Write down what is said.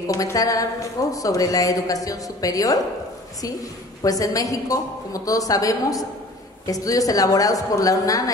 Comentar algo sobre la educación superior, ¿sí? Pues en México, como todos sabemos, estudios elaborados por la UNAM.